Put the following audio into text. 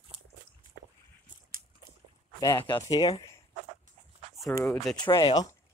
Back up here through the trail.